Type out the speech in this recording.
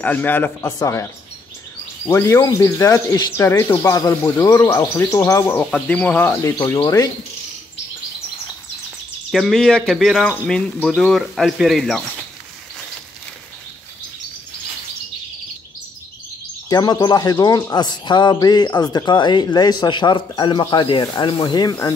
المعلف الصغير. واليوم بالذات اشتريت بعض البذور وأخلطها وأقدمها لطيوري. كمية كبيرة من بذور البيريلا. كما تلاحظون أصحابي أصدقائي، ليس شرط المقادير، المهم أن